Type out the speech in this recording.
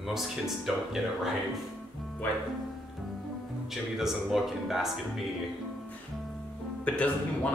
Most kids don't get it right. What? Jimmy doesn't look in basket B. But doesn't he want